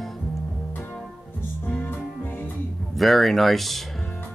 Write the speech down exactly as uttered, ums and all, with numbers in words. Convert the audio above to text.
Very nice.